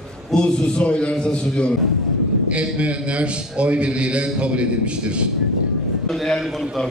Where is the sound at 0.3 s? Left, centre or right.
Left.